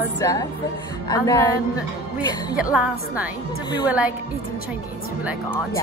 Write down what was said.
And then last night we were like eating Chinese. We were like, oh,